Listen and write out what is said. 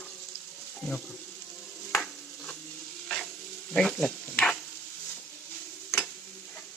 हो का? बघितलं का?